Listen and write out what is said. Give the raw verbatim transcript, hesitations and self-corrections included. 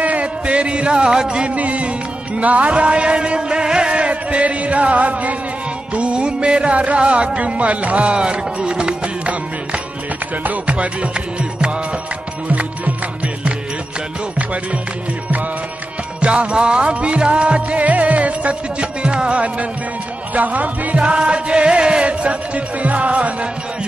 तेरी रागिनी, नारायण मैं तेरी रागिनी, तू मेरा राग मल्हार। गुरुजी हमें ले चलो परली पार, गुरुजी हमें ले चलो परली पार। जहाँ विराजे सतचित आनंद, जहाँ विराजे सचित आनंद।